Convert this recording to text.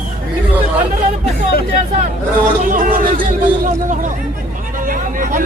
మీటింగ్లో. అరే, వాళ్ళు.